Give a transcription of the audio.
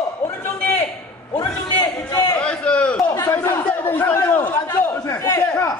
오른쪽 니, 오른쪽 니, 그렇지. Nice. 사이드, 사이드, 사이드. 안쪽. 오케이.